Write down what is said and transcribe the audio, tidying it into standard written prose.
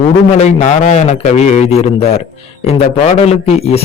உடுமலை நாராயணகவி எழுதியிருந்தார். இந்த பாடலுக்கு